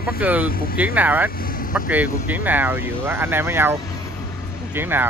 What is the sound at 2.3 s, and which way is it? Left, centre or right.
Speech, centre.